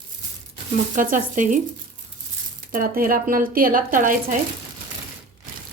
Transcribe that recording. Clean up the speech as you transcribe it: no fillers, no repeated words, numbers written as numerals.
मक्काच असते ही. तर आता ह्याला आपल्याला तेलात तळायचं आहे.